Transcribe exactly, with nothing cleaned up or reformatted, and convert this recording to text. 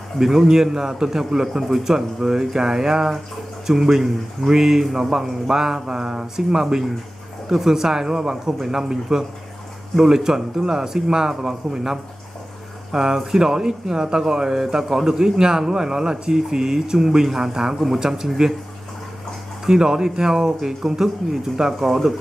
Biến ngẫu nhiên tuân theo quy luật phân phối chuẩn với cái trung bình mu nó bằng ba và sigma bình, tức phương sai nó là bằng không phẩy năm bình phương. Độ lệch chuẩn tức là sigma và bằng không phẩy năm. À, khi đó x ta gọi ta có được x ngang lúc này nó là chi phí trung bình hàng tháng của một trăm sinh viên. Khi đó thì theo cái công thức thì chúng ta có được.